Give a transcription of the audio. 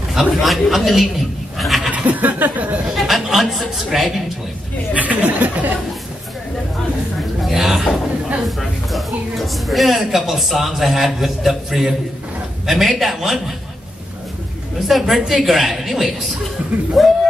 I'm deleting him. I'm unsubscribing to him. Yeah. Yeah, a couple of songs I had whipped up for you. I made that one. Where's that birthday girl at, anyways?